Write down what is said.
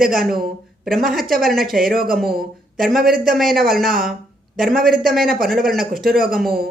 గాను బ్రహ్మహత్య వలన క్షయరోగము, ధర్మవిరుద్ధమైన పనుల వలన కుష్ఠరోగము.